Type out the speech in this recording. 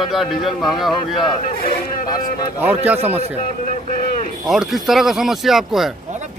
Diesel महंगा हो गया। और क्या समस्या है? और किस तरह का समस्या आपको है?